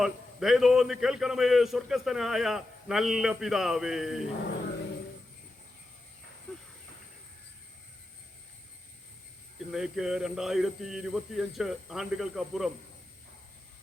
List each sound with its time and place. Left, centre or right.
0.0 s a man's voice: centre
9.7 s a man's voice: centre